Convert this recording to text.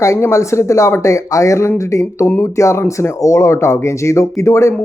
കഴിഞ്ഞ മത്സരത്തിലാവട്ടെ Ireland team 96 റൺസിന് all out ആവുകയും ചെയ്തു. ഇതോടെ